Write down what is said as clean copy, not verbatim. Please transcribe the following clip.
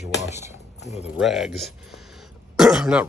Washed one of the rags, not.